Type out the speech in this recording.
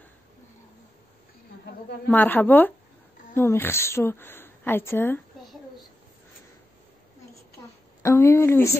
Марҳабо. Номи хушрӯ. Айта?